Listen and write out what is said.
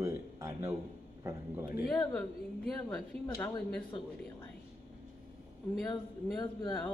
But I know probably not gonna go like that. Yeah, but females always mess up with it. Like males be like, oh.